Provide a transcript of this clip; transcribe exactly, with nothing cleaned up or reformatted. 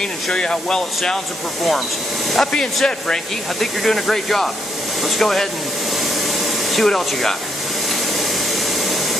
And show you how well it sounds and performs. That being said, Frankie, I think you're doing a great job. Let's go ahead and see what else you got.